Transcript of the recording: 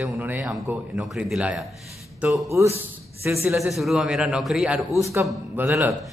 उन्होंने हमको नौकरी दिलाया। तो उस सिलसिले से शुरू हुआ मेरा नौकरी और उसका बदौलत।